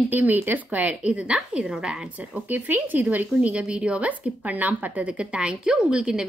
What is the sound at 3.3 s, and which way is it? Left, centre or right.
A woman's voice, centre.